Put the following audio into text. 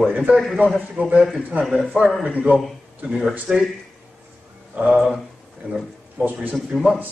In fact, we don't have to go back in time that far. We can go to New York State in the most recent few months.